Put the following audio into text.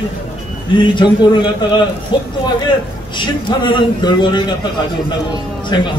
이 정권을 갖다가 혹독하게 심판하는 결과를 갖다 가져온다고 생각합니다.